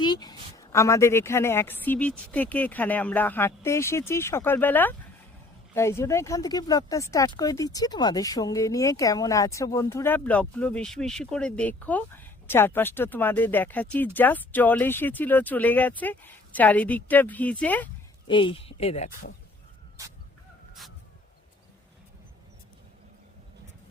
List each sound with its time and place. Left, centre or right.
0.0 s speech: centre
18.3 s speech: centre